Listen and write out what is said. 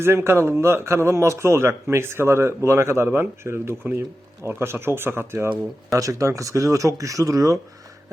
Bizim kanalın maskotu olacak. Meksikaları bulana kadar ben. Şöyle bir dokunayım. Arkadaşlar çok sakat ya bu. Gerçekten kıskacı da çok güçlü duruyor.